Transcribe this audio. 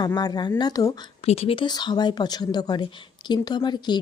আমার রান্না তো পৃথিবীতে সবাই পছন্দ করে, কিন্তু আমার।